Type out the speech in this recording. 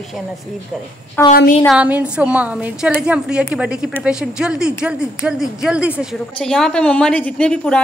नसीब करे। आमीन आमीन सुम्मा आमीन। चले जी हम प्रिया की बर्थडे की प्रिपरेशन जल्दी जल्दी जल्दी जल्दी से शुरू। अच्छा यहाँ पे मम्मा ने जितने भी पुराने